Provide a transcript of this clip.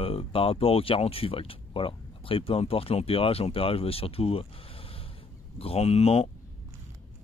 Par rapport aux 48 volts. Voilà. Après, peu importe l'ampérage, l'ampérage va surtout grandement.